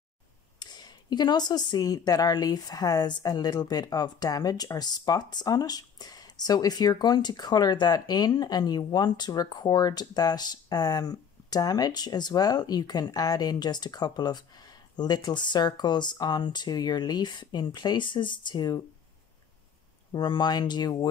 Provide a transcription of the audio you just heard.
You can also see that our leaf has a little bit of damage or spots on it. So if you're going to color that in and you want to record that damage as well, you can add in just a couple of little circles onto your leaf in places to remind you.